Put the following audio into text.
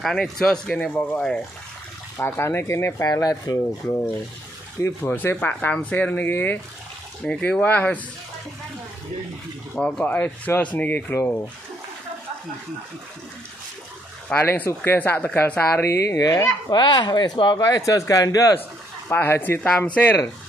Pakane jos kene pokoke. Pakane kene pelet lho, lho. Iki bose Pak Tamsir niki. Niki wah wis pokoke jos niki lho. Paling sugih sak Tegal Sari nggih. Wah, wis pokoke jos gandos. Pak Haji Tamsir.